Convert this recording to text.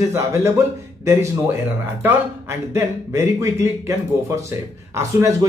Is available, there is no error at all, and then very quickly can go for save. As soon as